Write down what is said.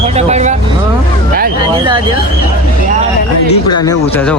દીપડા ને એવું છે જો.